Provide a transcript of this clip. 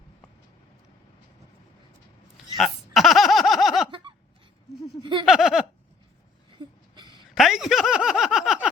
થઈ ગયો.